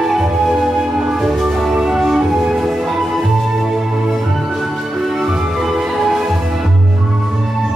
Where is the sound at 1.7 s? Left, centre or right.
Centre.